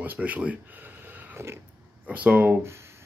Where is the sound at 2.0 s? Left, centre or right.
Right.